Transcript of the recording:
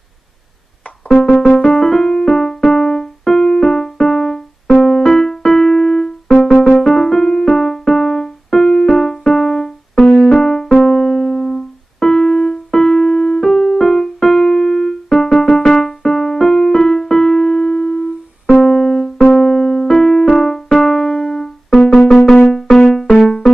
(no speech)